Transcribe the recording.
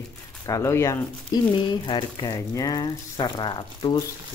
Kalau yang ini harganya 100.